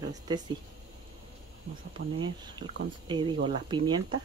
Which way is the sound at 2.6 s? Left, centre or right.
Right.